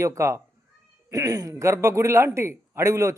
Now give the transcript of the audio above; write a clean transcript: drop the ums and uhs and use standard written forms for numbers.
యొక్క గర్భగుడి లాంటి అడవిలో.